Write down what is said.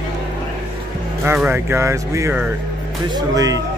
All right, guys, we are officially